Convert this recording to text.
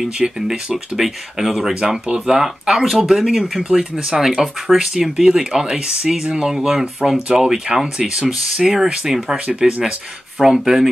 And this looks to be another example of that. And we saw Birmingham completing the signing of Krystian Bielik on a season-long loan from Derby County. Some seriously impressive business from Birmingham.